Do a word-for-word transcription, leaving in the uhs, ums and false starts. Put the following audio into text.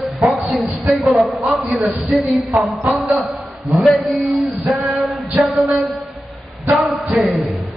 Boxing Stable of Angeles City, Pampanga. Ladies and gentlemen, Dante.